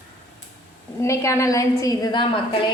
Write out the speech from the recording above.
இன்றைக்கான லஞ்ச் இதுதான் மக்களே.